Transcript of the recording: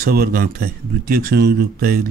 सबर गांगथाई। द्वितीयक संयोजकता।